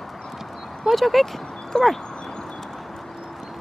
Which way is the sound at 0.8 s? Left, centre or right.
Centre.